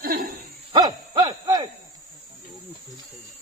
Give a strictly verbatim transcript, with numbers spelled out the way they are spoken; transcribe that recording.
Hei, hei, hei.